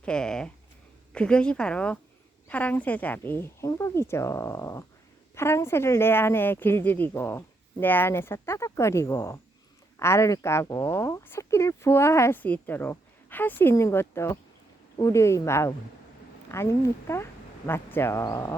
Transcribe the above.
이렇게 그것이 바로 파랑새잡이 행복이죠. 파랑새를 내 안에 길들이고 내 안에서 따닥거리고 알을 까고 새끼를 부화할 수 있도록 할 수 있는 것도 우리의 마음 아닙니까? 맞죠?